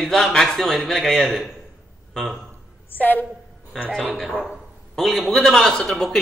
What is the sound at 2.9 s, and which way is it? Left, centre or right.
Speech, left.